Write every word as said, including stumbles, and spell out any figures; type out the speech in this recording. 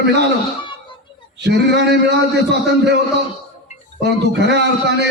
मिळालं, शरीराने मिळालं ते स्वातंत्र्य होतं, परंतु खऱ्या अर्थाने.